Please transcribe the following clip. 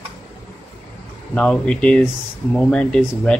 Now it is movement is very